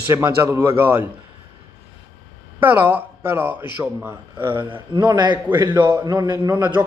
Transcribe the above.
Si è mangiato due gol. Però insomma, non è quello, non ha giocato.